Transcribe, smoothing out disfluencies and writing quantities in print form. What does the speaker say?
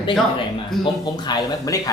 ได้เห็นจากไหนมา ผมขายหรือไม่ผมไม่ได้ขาย